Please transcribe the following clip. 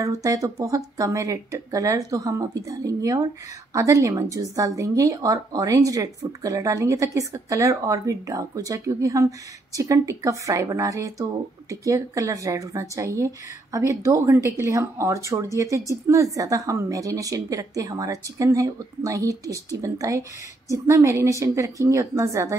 होता है तो बहुत कम है रेड कलर, तो हम अभी डालेंगे और आधा लेमन जूस डाल देंगे और orange red food colour डालेंगे ताकि इसका कलर और भी डार्क हो जाए, क्योंकि हम चिकन टिक्का फ्राई बना रहे हैं तो टिक्के का कलर रेड होना चाहिए। अब ये 2 घंटे के लिए हम और छोड़ दिए थे। जितना ज़्यादा हम मैरिनेशन पे रखते हैं हमारा चिकन है उतना ही टेस्टी बनता है। जितना मैरिनेशन पे रखेंगे उतना ज़्यादा।